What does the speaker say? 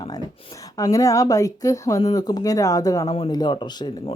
കാണാൻ. അങ്ങനെ ആ ബൈക്ക് വന്ന് നിൽക്കുമ്പോൾ രാധ കാണാൻ മുന്നിൽ ഓട്ടോറിക്ഷയിലും.